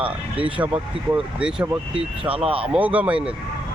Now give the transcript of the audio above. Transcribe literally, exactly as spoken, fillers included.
దేశభక్తి దేశభక్తి చాలా అమోఘమైనది.